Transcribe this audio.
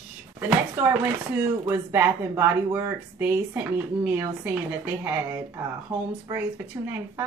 The next store I went to was Bath and Body Works. They sent me an email saying that they had home sprays for $2.95.